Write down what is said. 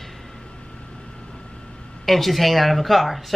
And she's hanging out of a car.